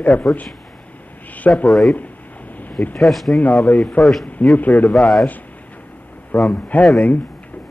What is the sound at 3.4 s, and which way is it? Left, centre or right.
Speech, left.